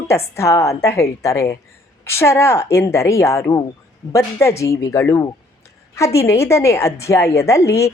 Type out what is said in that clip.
ಕೂಟಸ್ಥ ಅಂತ ಹೇಳ್ತಾರೆ. ಕ್ಷರ ಎಂದರೆ ಯಾರು? ಬದ್ಧ ಜೀವಿಗಳು. 15ನೇ ಅಧ್ಯಾಯದಲ್ಲಿ.